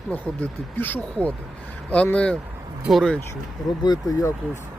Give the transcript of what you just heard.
Ходити пішоходи, а не, до речі, робити якось.